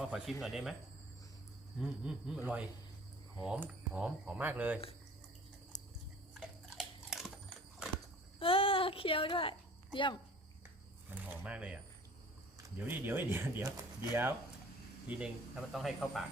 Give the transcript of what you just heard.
ขอชิมหน่อยได้ไหม อร่อย หอมหอมหอมมากเลย เออเคี้ยวด้วย เยี่ยม มันหอมมากเลยอ่ะ เดี๋ยวดิเดี๋ยวเดี๋ยวเดี๋ยวเดี๋ยว ทีหนึ่งถ้ามันต้องให้เข้าปาก